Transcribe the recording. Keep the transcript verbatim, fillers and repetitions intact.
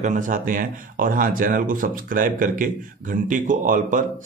करना चाहते हैं। और हाँ, चैनल को सब्सक्राइब करके घंटी को ऑल पर।